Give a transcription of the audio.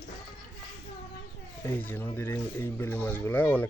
এই যে নদীর এই বেলে মাছগুলা অনেক।